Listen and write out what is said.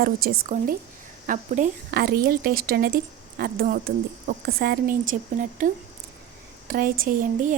Serve చేసుకోండి. అప్పుడే ఆ రియల్ టేస్ట్ అనేది అర్థమవుతుంది. ఒక్కసారి నేను చెప్పినట్టు ట్రై చేయండి.